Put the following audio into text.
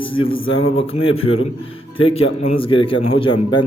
Yıldızlama bakımı yapıyorum. Tek yapmanız gereken hocam ben